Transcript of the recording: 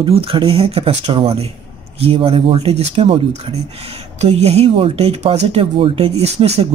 मौजूद खड़े हैं कैपेसिटर वाले, ये वाले वोल्टेज इस पे मौजूद खड़े हैं। तो यही voltage, positive voltage इसमें से।